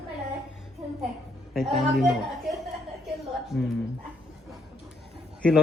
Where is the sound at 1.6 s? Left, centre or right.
Centre.